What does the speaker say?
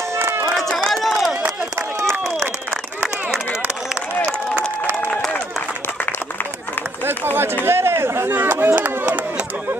¡Ahora, chavalos! ¡Este es para el equipo! ¡Este es para bachilleres!